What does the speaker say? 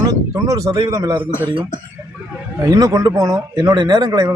90% எல்லாருக்கும் தெரியும். இன்னும் கொண்டு போகணும். என்னுடைய நேரங்களை.